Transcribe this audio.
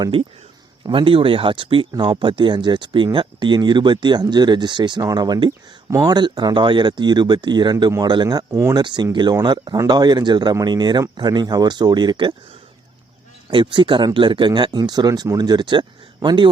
வண்டியுடைய HP 45 ஹெச்பிங்க. TN 25 registration ஆன வண்டி. மாடல் 2022 மாடலுங்க. Owner single owner. 2000 சில்லற மணி நேரம் ரன்னிங் ஹவர்ஸ் ஓடி இருக்கு. எஃப்சி கரண்ட்டில் இருக்குங்க. இன்சூரன்ஸ் முடிஞ்சிருச்சு. வண்டியோட.